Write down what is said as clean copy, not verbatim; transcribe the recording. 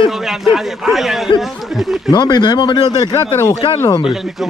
No vean nadie, vaya. No, hombre, nos hemos venido del cráter a buscarlos, hombre.